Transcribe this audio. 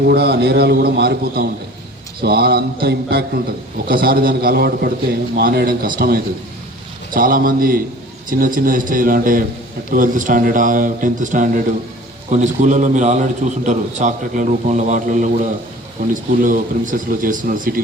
కూడా నేరాలు కూడా మారిపోతూ ఉంటాయి. సో అంత ఇంపాక్ట్ ఉంటుంది. ఒక్కసారి దానికి అలవాటు పడితే మానేయడం కష్టమవుతుంది. చాలామంది చిన్న చిన్న స్టేజ్లో, అంటే 12th standard, 10th standard, కొన్ని స్కూళ్ళలో మీరు ఆల్రెడీ చూసుంటారు, చాక్లెట్ల రూపంలో వాటిలలో కూడా కొన్ని స్కూల్లో ప్రిన్సెస్లో చేస్తున్నారు సిటీ.